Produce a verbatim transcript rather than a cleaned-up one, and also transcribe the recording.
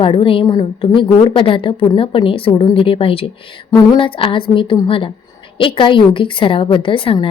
वाढू नये म्हणून तुम्ही गोड पदार्थ पूर्णपणे सोडून दिले पाहिजे. म्हणूनच आज मी तुम्हाला एका योगिक सरावाबद्दल सांगणार.